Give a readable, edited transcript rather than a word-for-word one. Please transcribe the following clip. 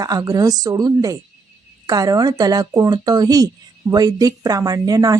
आग्रह सोडून दे, कारण त्याला कोणतंही वैदिक प्रामाण्य नाही.